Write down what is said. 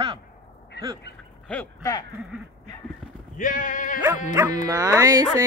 Come. Hoop. Hoop. Back. Yeah! Nice.